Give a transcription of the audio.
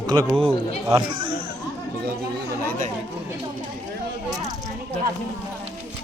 ముక్కలకు.